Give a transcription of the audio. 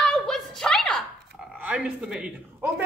Was China! I miss the maid. Oh,